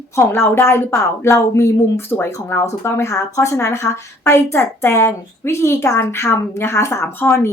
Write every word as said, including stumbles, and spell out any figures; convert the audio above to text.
ของเราได้หรือเปล่า เรามีมุมสวยของเราถูกต้องไหมคะ เพราะฉะนั้นนะคะ ไปจัดแจงวิธีการทำนะคะสามข้อนี้